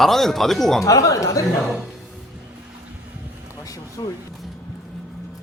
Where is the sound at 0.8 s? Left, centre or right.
Left.